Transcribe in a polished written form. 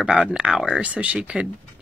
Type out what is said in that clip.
About an hour so she could